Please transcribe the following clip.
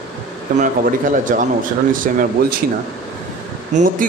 তোমরা কবাডি খেলা জানো, সেটা নিশ্চয়ই আমি আর বলছি না। মতি।